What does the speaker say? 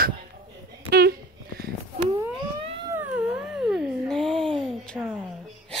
Nature.